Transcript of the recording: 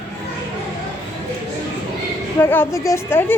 Bak abla gösterdi.